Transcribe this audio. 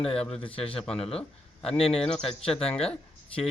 అభివృద్ధి చేసే పనులు అన్నీ నేను ఖచ్చితంగా.